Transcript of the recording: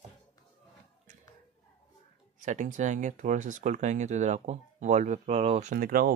Settings में आएंगे, थोड़ा सा स्क्रॉल करेंगे तो इधर आपको वॉलपेपर वाला ऑप्शन दिख रहा होगा।